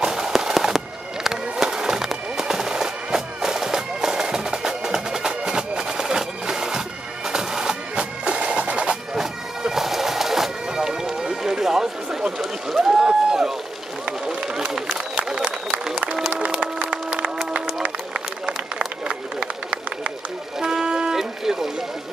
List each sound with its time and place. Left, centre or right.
0.0 s fireworks: centre
7.2 s bagpipes: centre
7.9 s bagpipes: right
9.1 s bagpipes: centre
14.2 s run: centre
14.8 s a sound: centre
16.3 s music: right
19.0 s a sound: right